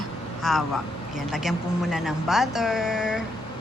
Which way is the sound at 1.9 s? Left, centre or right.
Centre.